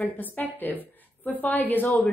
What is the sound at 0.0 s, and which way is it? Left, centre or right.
Speech, left.